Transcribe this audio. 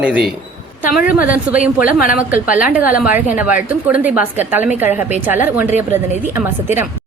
நிதி. தமிழும் அதன் சுவையும் போல மணமக்கள் பல்லாண்டு காலம் வாழ்க என வாழ்த்தும் குடந்தை பாஸ்கர், தலைமை கழக பேச்சாளர், ஒன்றிய பிரதிநிதி, அம்மாசத்திரம்.